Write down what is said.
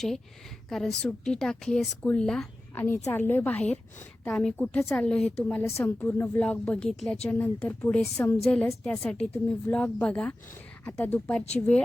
कारण सुट्टी टाकली आहे स्कूलला आणि चाललो आहे बाहेर. तर आम्ही कुठं चाललो हे तुम्हाला संपूर्ण व्लॉग बघितल्याच्या नंतर पुढे समजेलच, त्यासाठी तुम्ही व्लॉग बघा. आता दुपारची वेळ.